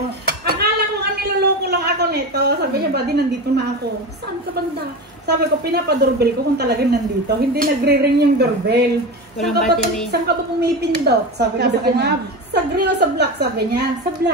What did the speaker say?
Akala ko nga niloloko lang ako nito. Sabi niya, "Buddy, nandito na ako." Saan ka banda? Sabi ko, pinapadoorbell ko kung talagang nandito. Hindi nagre-ring yung doorbell. Walang battery. Saan ka ba pumipindot? Sabi ko sa kanya. Sa green o sa black, sabi niya. Sa black.